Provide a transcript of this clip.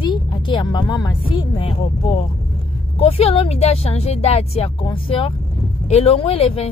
Akeyamba Mama Si na aéroport. Koffi Olomide a changé date ya concert, elongwe le.